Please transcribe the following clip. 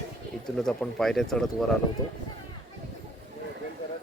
इथूनच आपण पायऱ्या चढत वर आलो होतो.